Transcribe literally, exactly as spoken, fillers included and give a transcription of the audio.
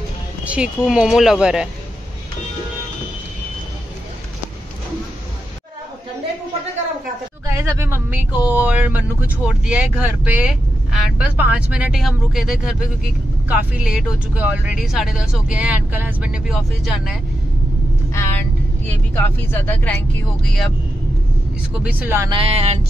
चीकू momo lover है। तो guys अभी मम्मी को और मन्नू को छोड़ दिया है घर पे एंड बस पाँच मिनट ही हम रुके थे घर पे क्योंकि काफ़ी लेट हो चुके हैं ऑलरेडी, साढ़े दस हो गए हैं एंड कल हस्बैंड ने भी ऑफिस जाना है एंड ये भी काफ़ी ज़्यादा क्रैंकी हो गई है, अब इसको भी सुलाना है एंड।